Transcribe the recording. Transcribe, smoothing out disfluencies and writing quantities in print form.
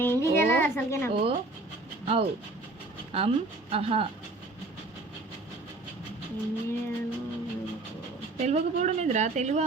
హిందీ తెలియదు అసలుకే నాకు. ఓ ఔ అం అహ. తెలియకపోవడం ఎదురా తెలుగు.